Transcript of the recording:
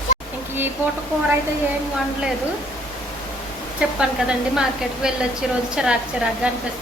ఇంక ఈ పూట కూర అయితే ఏం వండలేదు. చెప్పాను కదండి, మార్కెట్కి వెళ్ళొచ్చి రోజు చిరాకు చిరాకుగా అనిపిస్తుంది.